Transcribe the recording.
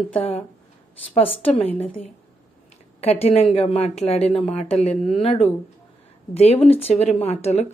అంత స్పష్టమైనది. కఠినంగా మాట్లాడిన మాటలెన్నడూ దేవుని చివరి మాటలు.